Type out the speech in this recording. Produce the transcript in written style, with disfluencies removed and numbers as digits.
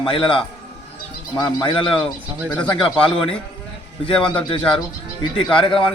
మహిళలు పెద్ద సంఖ్యలో పాల్గొని విజయవంతం చేశారు. ఇట్టి కార్యక్రమానికి.